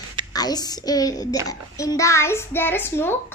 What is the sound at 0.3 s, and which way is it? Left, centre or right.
A child's voice, centre.